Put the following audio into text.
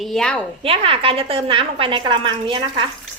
ดียว เนี่ยค่ะ การจะเติมน้ำลงไปในกระมังเนี้ยนะคะ